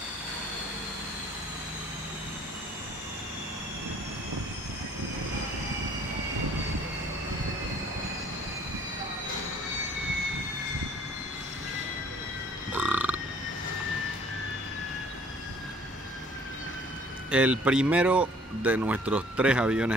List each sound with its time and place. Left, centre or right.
12.7 s burping: centre
17.3 s speech: centre